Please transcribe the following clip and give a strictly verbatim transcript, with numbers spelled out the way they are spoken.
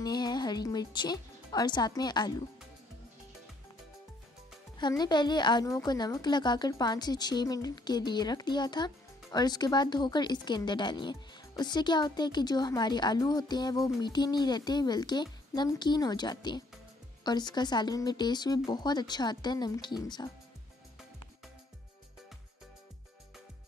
हैं हरी मिर्चें और साथ में आलू। हमने पहले आलूओं को नमक लगाकर पाँच से छः मिनट के लिए रख दिया था और उसके बाद धोकर इसके अंदर डालिए। उससे क्या होता है कि जो हमारे आलू होते हैं वो मीठे नहीं रहते बल्कि नमकीन हो जाते हैं और इसका सालन में टेस्ट भी बहुत अच्छा आता है, नमकीन सा।